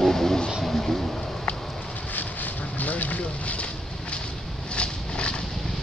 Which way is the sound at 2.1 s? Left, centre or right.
Left.